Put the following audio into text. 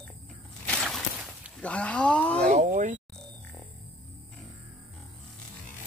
Trời ơi. Rồi.